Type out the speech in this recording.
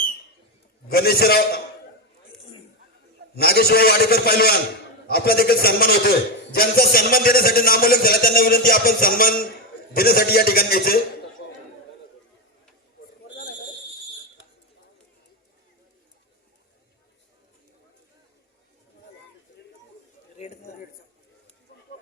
गणेशराव नागेश्वर वाडेकर पैलवान आपला देखील सन्मान होतोय. ज्यांचा सन्मान देण्यासाठी नामोल्लेख झाला त्यांना विनंती, आपण सन्मान देण्यासाठी या ठिकाणी यायचे.